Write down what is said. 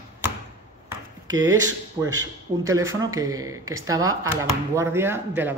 Que es pues un teléfono que estaba a la vanguardia de la